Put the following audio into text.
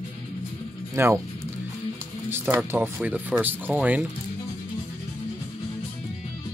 Now, start off with the first coin.